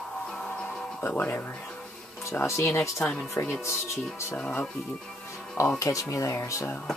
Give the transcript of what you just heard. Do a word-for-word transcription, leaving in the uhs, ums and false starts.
But whatever. So I'll see you next time in Frigate's Cheat, so I hope you all catch me there, so.